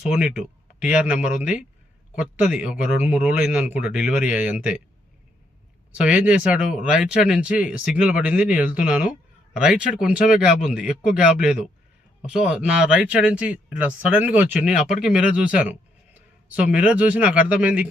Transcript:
Sonet TR number ఉంది, కొత్తది, ఒక 2-3 రోజులు అయింది అనుకుంటా డెలివరీ అయ్యి అంతే. సో ఏం చేశాడు, రైట్ సైడ్ నుంచి సిగ్నల్ పడింది, నేను వెళ్తున్నాను. రైట్ సైడ్ కొంచెమే గ్యాప్ ఉంది, ఎక్కువ గ్యాప్ లేదు. సో నా రైట్ సైడ్ నుంచి ఇట్లా సడన్గా వచ్చింది. నేను అప్పటికి మిర్రర్ చూశాను. సో మిర్రర్ చూసి నాకు అర్థమైంది.